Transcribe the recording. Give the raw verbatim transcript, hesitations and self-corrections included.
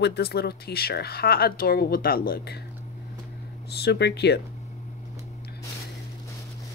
With this little t-shirt. How adorable would that look? Super cute.